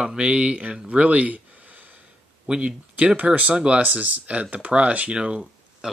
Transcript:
On me, and really, when you get a pair of sunglasses at the price, you know,